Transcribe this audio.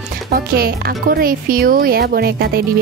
Oke, aku review ya boneka teddy.